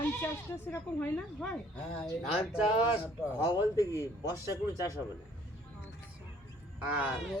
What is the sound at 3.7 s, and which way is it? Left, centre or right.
Speech, left.